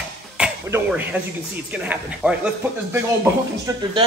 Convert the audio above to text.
But don't worry, as you can see, it's gonna happen. All right, let's put this big old boa constrictor down.